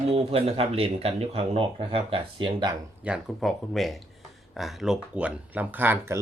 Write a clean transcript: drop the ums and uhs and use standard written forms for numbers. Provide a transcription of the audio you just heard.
หมู่เพิ่นนะครับเล่นกันอยู่ข้างนอกนะครับกับเสียงดังย่านคุณพ่อคุณแม่ รบกวนรำคาญกัน